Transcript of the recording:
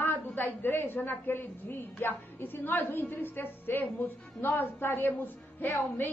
Da igreja naquele dia. E se nós o entristecermos, nós estaremos realmente.